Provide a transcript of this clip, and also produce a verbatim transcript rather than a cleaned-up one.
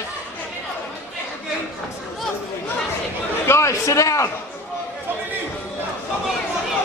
Guys, sit down.